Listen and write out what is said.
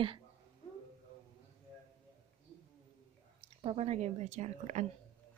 Papa lagi baca Al-Quran.